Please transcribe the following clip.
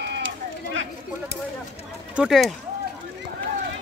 চোটে।